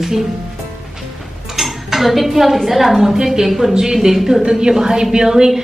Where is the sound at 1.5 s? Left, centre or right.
Centre.